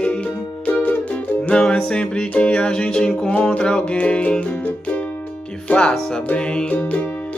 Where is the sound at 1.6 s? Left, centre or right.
Centre.